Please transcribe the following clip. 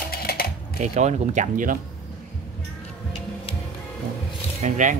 Cây cối nó cũng chậm dữ lắm. Ráng ráng.